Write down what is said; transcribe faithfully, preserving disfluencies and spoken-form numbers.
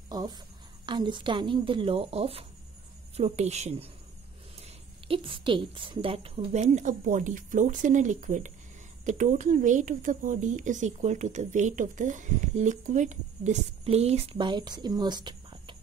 Of understanding the law of flotation. It states that when a body floats in a liquid, the total weight of the body is equal to the weight of the liquid displaced by its immersed part.